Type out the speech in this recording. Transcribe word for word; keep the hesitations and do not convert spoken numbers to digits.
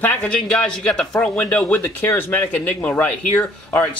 Packaging, guys, you got the front window with the Charismatic Enigma right here. Our